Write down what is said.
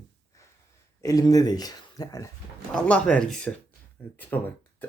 Elimde değil. Yani Allah vergisi. Tipe bak.